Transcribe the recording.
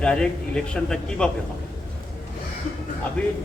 Direct ইলেকশনটা কিভাবে হবে? আমি